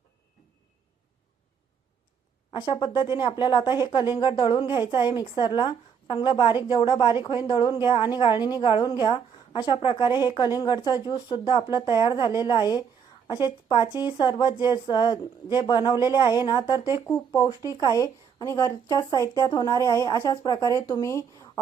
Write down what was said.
अशा पद्धतीने आपल्याला आता हे कलिंगड दळून घ्यायचं आहे मिक्सरला. चांगलं बारीक, जेवढं बारीक होईल दळून घ्या आणि गाळणीने गाळून घ्या. अशा प्रकारे हे कलिंगडचं ज्यूससुद्धा आपलं तयार झालेलं आहे. असे पाचही सरबत जे जे बनवलेले आहे ना, तर ते खूप पौष्टिक आहे आणि घरच्याच साहित्यात होणारे आहे. अशाच प्रकारे तुम्ही.